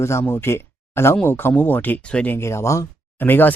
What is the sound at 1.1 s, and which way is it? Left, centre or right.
Speech, left.